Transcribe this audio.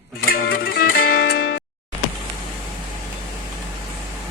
Hocam alabilirsiniz.